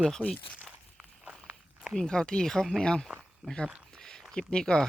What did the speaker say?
บื่อเขาอีก วิ่งเข้าที่เขาไม่เอานะครับ คลิปนี้ก็